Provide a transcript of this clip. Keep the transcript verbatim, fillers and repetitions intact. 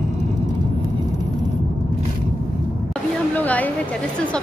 अभी हम लोग आए हैं ट्रेडिशनल।